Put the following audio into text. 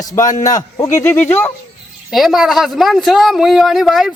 Husband ના હું કીધું બીજું? એ મારા હસબન્ડ છે, હું એની વાઈફ.